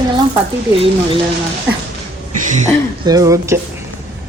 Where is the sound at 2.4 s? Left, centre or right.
Right.